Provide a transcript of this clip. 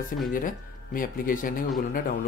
පස්සේ මේ විදිහට මේ ඇප්ලිකේෂන් එක ඔයගොල්ලන්ට ඩවුන්ලෝඩ්.